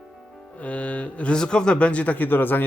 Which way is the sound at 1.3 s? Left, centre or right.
Centre.